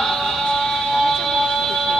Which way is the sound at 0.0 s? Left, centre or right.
Centre.